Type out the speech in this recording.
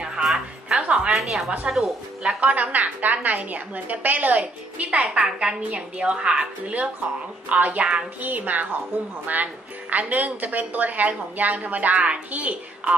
นะคะทั้งสองอันเนี่ยวัสดุและก็น้ำหนักด้านในเนี่ยเหมือนกันเป๊ะเลยที่แตกต่างกันมีอย่างเดียวค่ะคือเรื่องของยางที่มาห่อหุ้มของมันอันนึงจะเป็นตัวแทนของยางธรรมดาที่